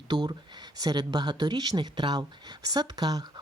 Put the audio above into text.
Серед багаторічних трав, в садках,